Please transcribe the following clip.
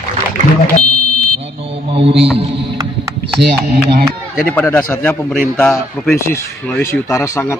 Rano Mauri Sea Minahasa. Jadi pada dasarnya pemerintah Provinsi Sulawesi Utara sangat